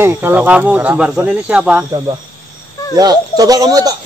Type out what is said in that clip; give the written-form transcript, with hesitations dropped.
Kalau kamu Jembargon ini siapa? Udah, Mbah. Ya, coba kamu tak.